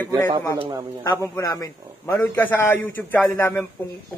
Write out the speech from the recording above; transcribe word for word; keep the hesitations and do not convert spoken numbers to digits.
Tinatapon lang namin yan. Tapon po namin. Manood ka sa YouTube channel namin kung, kung